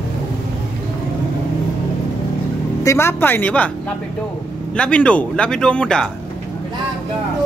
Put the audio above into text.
Tim apa ini, Pak? Lapindo. Lapindo, Lapindo Muda.